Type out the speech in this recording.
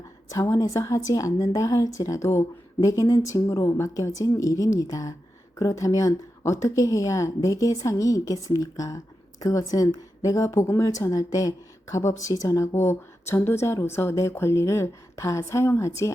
자원해서 하지 않는다 할지라도 내게는 직무로 맡겨진 일입니다. 그렇다면 어떻게 해야 내게 상이 있겠습니까? 그것은 내가 복음을 전할 때 값없이 전하고 전도자로서 내 권리를 다 사용하지